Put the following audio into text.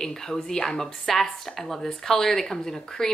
And cozy. I'm obsessed. I love this color. That comes in a cream.